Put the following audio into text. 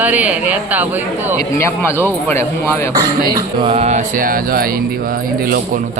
અરે રહેતા હોય તો. એ મેપમાં જોવું પડે શું આવે શું નહીં. તો આ છે, આ જો આ હિન્દી લોકોનું.